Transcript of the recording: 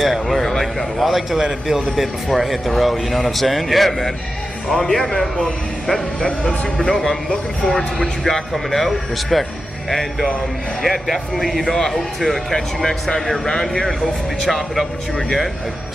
Yeah, word. I like that a lot. I like to let it build a bit before I hit the road, you know what I'm saying? Yeah, man. Yeah, man. Well, that's super dope. I'm looking forward to what you got coming out. Respect. And yeah, definitely, you know, I hope to catch you next time you're around here and hopefully chop it up with you again.